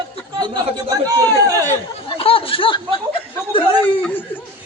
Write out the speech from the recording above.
तू काय करते बघ. बघू, बघू.